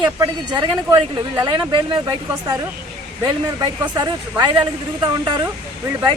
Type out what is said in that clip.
ఎప్పటికీ జరగని కోరికలు. వీళ్ళు ఎలా అయినా బెయిల్ మీద బయటకు వస్తారు, బెయిల్ మీద బయటకు వస్తారు, వాయిదాలకు తిరుగుతూ ఉంటారు. వీళ్ళు బయట.